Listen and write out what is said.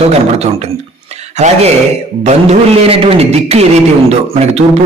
కనపడుతూ ఉంటుంది. అలాగే బంధువులు లేనటువంటి దిక్కు ఏదైతే ఉందో మనకి తూర్పు